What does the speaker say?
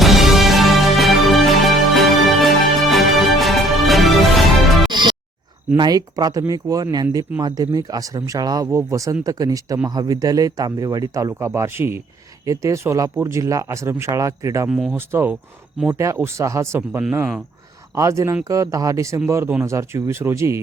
नाईक प्राथमिक व ज्ञानदीप माध्यमिक आश्रमशाळा व वसंत कनिष्ठ महाविद्यालय, तांबेवाडी, तालुका बार्शी येथे सोलापूर जिल्हा आश्रमशाळा क्रीडा महोत्सव मोठ्या उत्साहात संपन्न. आज दिनांक 10 डिसेंबर 2024 रोजी.